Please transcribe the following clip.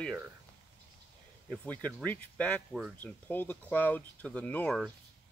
If we could reach backwards and pull the clouds to the north,